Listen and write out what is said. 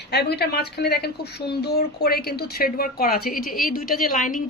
এবং এটা মাঝখানে দেখেন খুব সুন্দর করে কিন্তু থ্রেড ওয়ার্ক করা আছে। এই যে এই দুইটা যে লাইনিং।